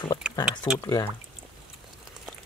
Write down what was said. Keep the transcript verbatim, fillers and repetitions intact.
ណាស៊ូតវា។